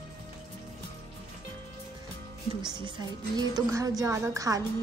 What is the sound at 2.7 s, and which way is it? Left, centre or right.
A woman's voice, centre.